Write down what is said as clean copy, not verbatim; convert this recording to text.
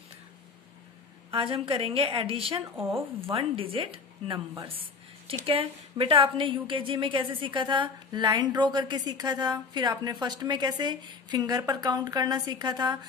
आज हम करेंगे addition of one digit numbers. ठीक है बेटा, आपने यूकेजी में कैसे सीखा था? लाइन ड्रॉ करके सीखा था। फिर आपने फर्स्ट में कैसे फिंगर पर काउंट करना सीखा था।